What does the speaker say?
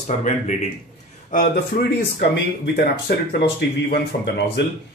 Turbine blading. The fluid is coming with an absolute velocity V1 from the nozzle.